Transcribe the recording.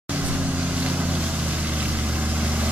(no speech)